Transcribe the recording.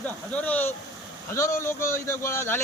हजारो हजारो लोक इथं गोळा झाले.